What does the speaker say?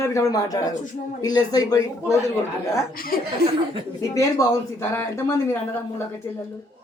మాట్లాడారు. వీళ్ళు వస్తే ఇప్పుడు కోతులు కొడుతుంది కదా. నీ పేరు బాగుంది సీతారా. ఎంతమంది మీరు అన్నదమ్ములు, అక్క చెల్లెళ్ళు?